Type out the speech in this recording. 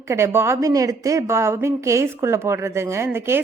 கிடையாது, பாபின் எடுத்து பாபின் கேஸ்க்குள்ளே போடுறதுங்க. இந்த கேஸ்.